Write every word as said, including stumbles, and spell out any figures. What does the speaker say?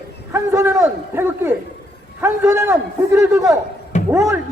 한 손에는 태극기, 한 손에는 무기를 들고 오월.